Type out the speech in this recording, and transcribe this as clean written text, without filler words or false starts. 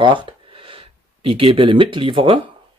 Die G-Bälle mitliefere.